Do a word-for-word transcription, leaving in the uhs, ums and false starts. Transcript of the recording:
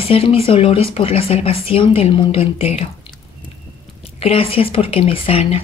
Mis dolores por la salvación del mundo entero. Gracias porque me sanas.